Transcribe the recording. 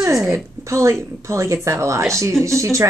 Good. Polly gets that a lot. Yeah. She tries.